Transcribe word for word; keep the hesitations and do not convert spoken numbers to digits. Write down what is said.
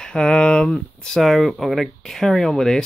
Um, so I'm gonna carry on with this.